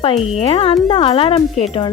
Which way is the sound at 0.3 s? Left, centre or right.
Left.